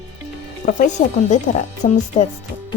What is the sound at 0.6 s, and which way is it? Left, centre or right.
A woman's voice, left.